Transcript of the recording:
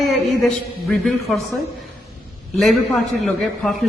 এই দেশ রিবিল্ড করছে লেবার পার্টির লগে।